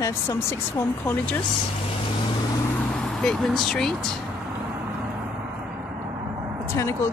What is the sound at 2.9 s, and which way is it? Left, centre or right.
Speech, centre.